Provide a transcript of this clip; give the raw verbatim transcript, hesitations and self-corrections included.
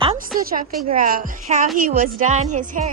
I'm still trying to figure out how he was dyeing his hair.